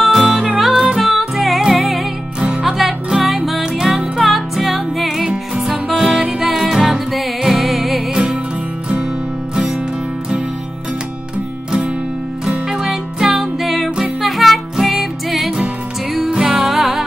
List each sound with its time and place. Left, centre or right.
0.0 s music: centre
2.4 s music: centre
2.8 s music: centre
12.4 s music: centre
16.1 s music: centre
16.4 s music: centre